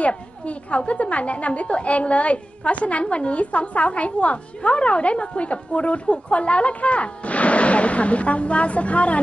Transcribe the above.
ยบ พี่เขาก็จะมาแนะนำด้วยตัวเองเลย เพราะฉะนั้นวันนี้สองสาวหายห่วง เพราะเราได้มาคุยกับกูรูถูกคนแล้วล่ะค่ะ แต่ได้ถามพี่ตั้มว่าเสื้อผ้าร้าน